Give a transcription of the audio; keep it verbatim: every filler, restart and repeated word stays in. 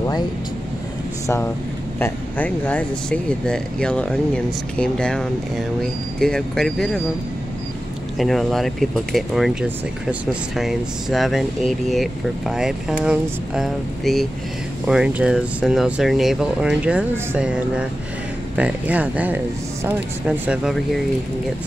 White. So, but I'm glad to see that yellow onions came down, and we do have quite a bit of them. I know a lot of people get oranges at Christmas time, seven eighty-eight for five pounds of the oranges, and those are navel oranges. And uh, but yeah, that is so expensive. Over here you can get